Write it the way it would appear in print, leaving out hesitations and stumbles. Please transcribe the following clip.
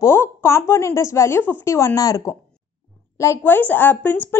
அப்போது compound interest value 51ஆக இருக்கும். Likewise principal.